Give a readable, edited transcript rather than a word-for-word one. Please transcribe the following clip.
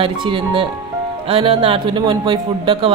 സംസാരിച്ചിരുന്ന് അങ്ങനെ നാത്തൂന്റെ മോൻ പോയി ഫുഡൊക്കെ.